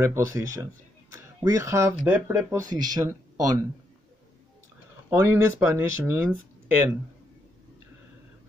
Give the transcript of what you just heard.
Prepositions. We have the preposition on. On in Spanish means en.